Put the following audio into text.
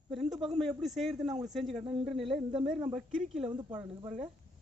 இப்போ ரெண்டு பக்கமும் எப்படி செய்யறதுன்னு நான் உங்களுக்கு செஞ்சு காட்டுறேன். நின்ற நிலை இந்த மாரி நம்ம கிறுக்கியில் வந்து போடணும். பாருங்கள்.